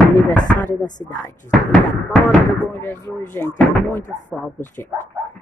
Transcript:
Aniversário da cidade. Pirapora do Bom Jesus, gente. É muito fogos, gente.